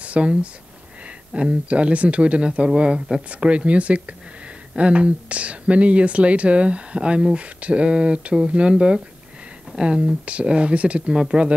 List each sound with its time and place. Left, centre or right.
0.0 s speech: right